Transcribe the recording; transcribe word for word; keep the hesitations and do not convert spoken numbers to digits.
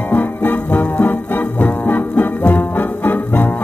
(no speech)